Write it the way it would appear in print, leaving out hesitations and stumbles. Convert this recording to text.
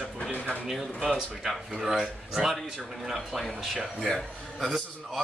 We didn't have near the buzz we got for this. Right. It's a lot easier when you're not playing the show. Yeah. Now this is an